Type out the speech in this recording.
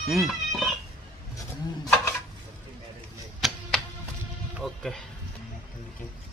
Okay.